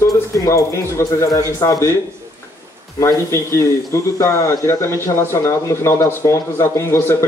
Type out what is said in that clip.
Todas que alguns de vocês já devem saber, mas enfim, que tudo está diretamente relacionado no final das contas a como você